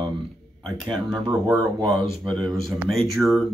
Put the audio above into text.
I can't remember where it was, but it was a major